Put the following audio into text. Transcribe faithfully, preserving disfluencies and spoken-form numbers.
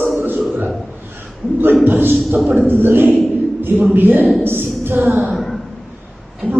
சொல்கிறார், உங்கள் பரிசுத்தப்படுத்துதலே தேவனுடைய சித்தம்.